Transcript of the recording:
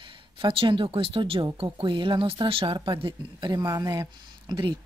Facendo questo gioco qui la nostra sciarpa rimane dritta.